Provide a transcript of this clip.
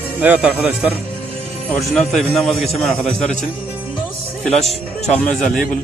Evet arkadaşlar, orijinal teybinden vazgeçemeyen arkadaşlar için flash çalma özelliği.